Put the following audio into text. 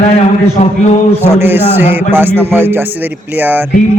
আমাদের সক্রিয় শটে এসছে 5 নম্বর জার্সিধারী প্লেয়ার।